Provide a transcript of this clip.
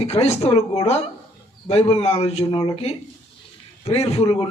క్రైస్తవులకు కూడా Bible knowledge ఉన్న వాళ్ళకి ప్రేయర్ఫుల్గా.